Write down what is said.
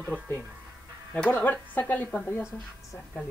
Otros temas. ¿De acuerdo? A ver, sácale pantallazo, sácale.